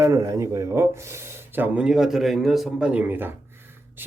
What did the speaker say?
아니고요. 자, 무늬가 들어있는 선반입니다.